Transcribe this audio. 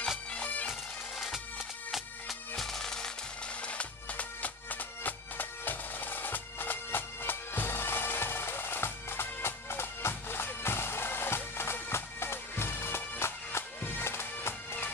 (no speech)